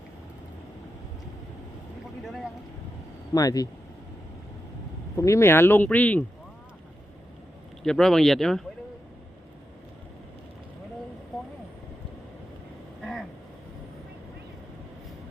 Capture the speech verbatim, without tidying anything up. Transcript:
นี่พวกนี้เดินได้ยัง ไม่ที พวกนี้ไม่หาลงปริง เรียบร้อยบางเหยียดใช่ไหม ไว้เลย ไว้เลยพอนี่